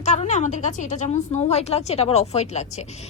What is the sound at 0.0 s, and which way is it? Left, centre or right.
A woman's voice, left.